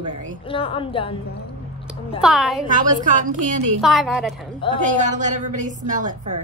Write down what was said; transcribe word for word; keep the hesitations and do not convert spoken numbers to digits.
No, I'm done. I'm done. Five. How was cotton candy? Five out of ten. Okay, you gotta let everybody smell it first.